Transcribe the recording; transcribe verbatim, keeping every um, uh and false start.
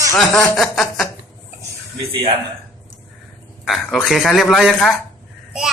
มีสี่อันเหรอ อ่ะโอเคค่ะเรียบร้อยยังคะ